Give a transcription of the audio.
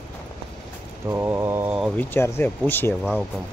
તો વિચાર છે, પૂછીએ ભાવ પણ.